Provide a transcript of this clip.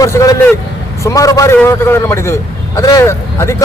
ವರ್ಷಗಳಲ್ಲಿ ಸುಮಾರು ಬಾರಿ ಹೋರಾಟಗಳನ್ನು ಮಾಡಿದ್ದೇವೆ. ಆದರೆ ಅಧಿಕಾರ.